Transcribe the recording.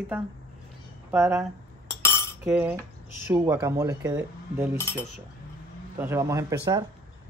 Para que su guacamole quede delicioso. Entonces vamos a empezar.